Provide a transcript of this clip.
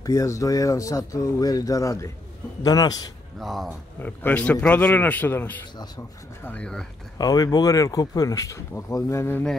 Pijac do 1 sat u veri da radi. Danas? Da. Pa jeste prodali nešto danas? Šta smo prodali, brate? A ovi Bugari jel kupuju nešto? Pa kod mene ne.